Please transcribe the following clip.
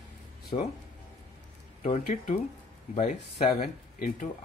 So 22 by 7 into